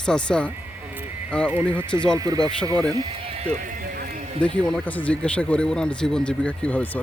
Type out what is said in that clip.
চাচা, উনি হচ্ছে জলপের ব্যবসা করেন। তো দেখি ওনার কাছে জিজ্ঞাসা করে ওনার জীবন জীবিকা কীভাবে চলে।